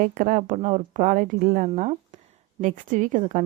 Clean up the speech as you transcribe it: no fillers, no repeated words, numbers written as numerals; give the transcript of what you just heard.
கேட்குறேன் அப்படின்னா ஒரு ப்ராடக்ட் இல்லைன்னா நெக்ஸ்ட் வீக் அது.